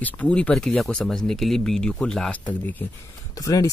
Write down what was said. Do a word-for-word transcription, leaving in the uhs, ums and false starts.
इस पूरी प्रक्रिया को समझने के लिए वीडियो को लास्ट तक देखें। तो फ्रेंड,